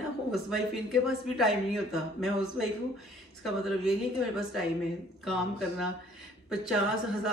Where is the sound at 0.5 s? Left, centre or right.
Centre.